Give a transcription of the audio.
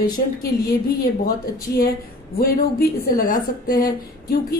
Patient के लिए भी ये बहुत अच्छी है, वे लोग भी इसे लगा सकते हैं क्योंकि।